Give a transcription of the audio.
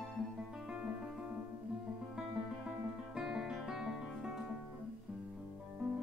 (no speech)